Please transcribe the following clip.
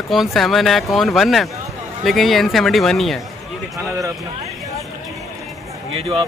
कौन 7 है कौन 1 है, लेकिन ये N71 ही है। ये दिखाना ज़रा अपना, ये जो आप।